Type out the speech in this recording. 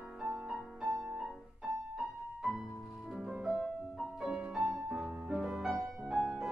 (no speech)